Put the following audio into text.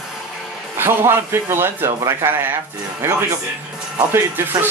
I don't want to pick Rolento, but I kind of have to. Maybe I'll pick a different